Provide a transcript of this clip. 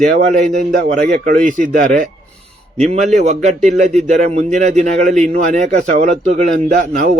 ದೇವಾಲಯದಿಂದ ಹೊರಗೆ ಕಳುಹಿಸಿದ್ದಾರೆ. ನಿಮ್ಮಲ್ಲಿ ಒಗ್ಗಟ್ಟಿಲ್ಲದಿದ್ದರೆ ಮುಂದಿನ ದಿನಗಳಲ್ಲಿ ಇನ್ನೂ ಅನೇಕ ಸವಲತ್ತುಗಳಿಂದ ನಾವು.